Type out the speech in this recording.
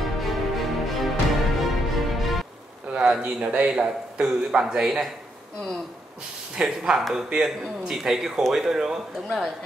Tức là nhìn ở đây là từ cái bản giấy này đến bảng đầu tiên chỉ thấy cái khối thôi đúng không? Đúng rồi.